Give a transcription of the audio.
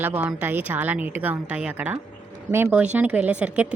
బాగుంటాయి, చాలా నీట్గా ఉంటాయి అక్కడ. మేము భోజనానికి వెళ్ళేసరికి.